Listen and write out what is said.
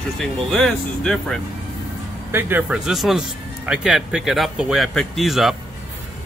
Interesting. Well, this is different. Big difference. This one's, I can't pick it up the way I picked these up.